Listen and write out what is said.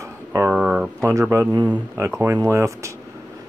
our plunger button, a coin lift,